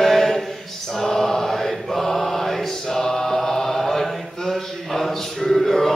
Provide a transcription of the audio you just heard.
Side by side. First she unscrewed her.